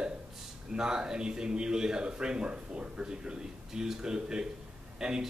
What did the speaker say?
That's not anything we really have a framework for, particularly. Jesus could have picked any